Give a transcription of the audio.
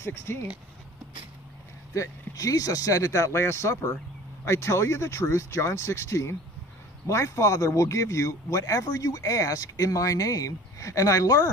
16, that Jesus said at that Last Supper, I tell you the truth, John 16, my Father will give you whatever you ask in my name. And I learned.